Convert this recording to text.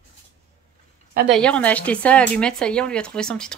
Ah d'ailleurs, on a acheté ça à Allumette, ça y est, on lui a trouvé son petit truc.